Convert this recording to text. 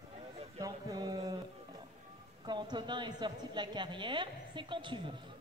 Donc, quand Antonin est sorti de la carrière, c'est quand tu veux.